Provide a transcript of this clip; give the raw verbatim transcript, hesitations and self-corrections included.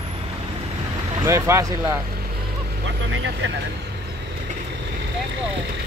No es fácil la... ¿Cuántos niños tiene? Tengo.